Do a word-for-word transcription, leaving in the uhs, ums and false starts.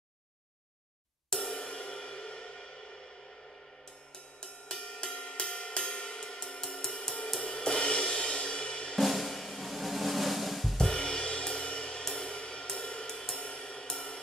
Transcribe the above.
(no speech)